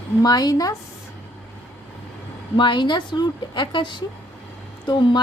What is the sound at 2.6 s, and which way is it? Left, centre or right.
Speech, left.